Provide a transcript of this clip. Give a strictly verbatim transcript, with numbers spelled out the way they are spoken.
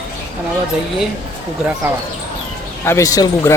અને હવે જઈએ ઘૂઘરા ખાવા. આ સ્પેશિયલ ઘૂઘરા.